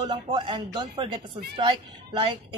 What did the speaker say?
Lang po and don't forget to subscribe, like,